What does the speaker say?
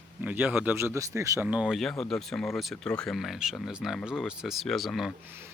Ягода вже достигша, але ягода в цьому році трохи менша. Не знаю, можливо, це зв'язано.